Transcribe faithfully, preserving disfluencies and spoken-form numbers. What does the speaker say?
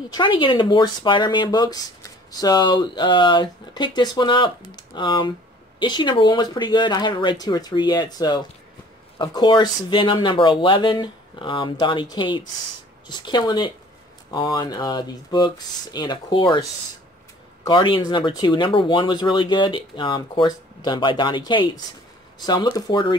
Trying to get into more Spider-Man books, so uh, I picked this one up. Um, issue number one was pretty good. I haven't read two or three yet, so of course, Venom number eleven. Um, Donny Cates just killing it on uh, these books. And of course, Guardians number two. Number one was really good. Um, of course, done by Donny Cates. So I'm looking forward to reading.